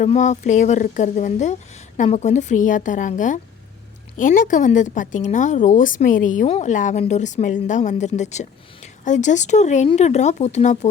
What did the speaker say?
Aroma flavour இருக்கிறது வந்து நமக்கு வந்து ஃப்ரீயாக தராங்க. எனக்கு வந்தது பார்த்திங்கன்னா ரோஸ்மேரியும் லாவெண்டர் ஸ்மெல் தான் வந்துருந்துச்சு. அது ஜஸ்ட் ஒரு 2 ட்ராப் ஊற்றுனா போதும்.